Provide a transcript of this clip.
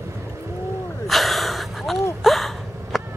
Oh.